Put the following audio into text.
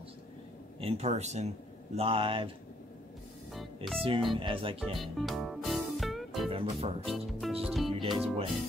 In person, live, as soon as I can. November 1st. It's just a few days away.